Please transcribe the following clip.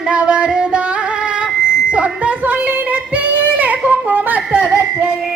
வருதான். சொந்த சொல்லி நெத்தியிலே குங்குமத்தை வச்ச.